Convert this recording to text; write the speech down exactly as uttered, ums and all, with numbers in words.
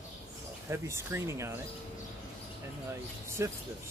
Heavy screening on it, and I sift this.